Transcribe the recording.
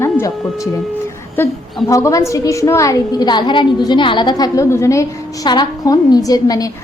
নাম জপ করছিলেন। তো ভগবান শ্রীকৃষ্ণ আর রাধারানী দুজনে আলাদা থাকলেও দুজনে সারাক্ষণ নিজের মানে